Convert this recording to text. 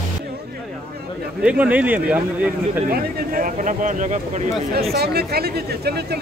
एक मिनट नहीं लिए भैया, हम एक मिनट खाली। अपना अपना जगह पकड़िए। सामने खाली कीजिए, चलिए चलिए।